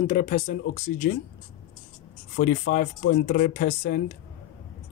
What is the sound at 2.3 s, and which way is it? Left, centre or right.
Speech, left.